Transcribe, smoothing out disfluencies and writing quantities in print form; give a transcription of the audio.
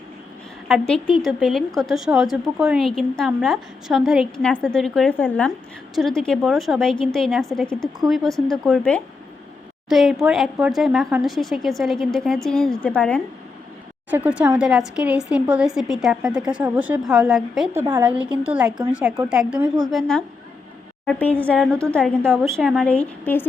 আর দেখতেই তো পেলেন কত সহজ উপকরণে কিন্তু আমরা সন্ধ্যার একটি নাস্তা তৈরি করে ফেললাম। ছোটো থেকে বড় সবাই কিন্তু এই নাস্তাটা কিন্তু খুবই পছন্দ করবে। তো এরপর এক পর্যায়ে মাখানো শেষে কেউ চাইলে কিন্তু এখানে চিনি দিতে পারেন। আশা করছি আমাদের আজকের এই সিম্পল রেসিপিটা আপনাদের কাছে অবশ্যই ভালো লাগবে। তো ভালো লাগলে কিন্তু like, comment, share করতে একদমই ভুলবেন না। আর পেজে যারা নতুন তারা কিন্তু অবশ্যই আমার এই পেজটি